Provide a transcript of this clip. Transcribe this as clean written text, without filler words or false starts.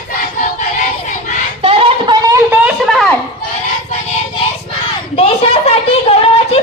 तरच बनेल देश महान. देशासाठी गौरवाची.